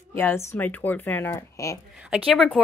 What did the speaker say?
Yeah, this is my Tord fan art. I can't record.